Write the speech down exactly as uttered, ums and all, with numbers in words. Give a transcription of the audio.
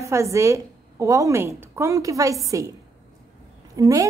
Fazer o aumento. Como que vai ser? Nesse